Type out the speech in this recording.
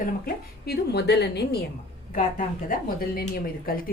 ಮಕ್ಕಳೇ, ಇದು ಮೊದಲನೇ ನಿಯಮ, ಘಾತಾಂಕದ ಮೊದಲನೇ ನಿಯಮ. ಇದು ಕಲ್ತಿ.